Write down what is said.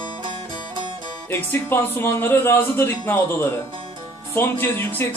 Eksik pansumanlara razıdır ikna odaları. Son kez yüksek.